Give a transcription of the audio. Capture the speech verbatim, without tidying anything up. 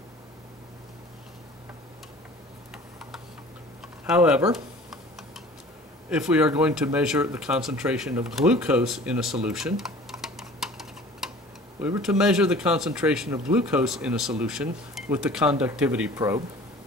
However, if we are going to measure the concentration of glucose in a solution, we were to measure the concentration of glucose in a solution with the conductivity probe.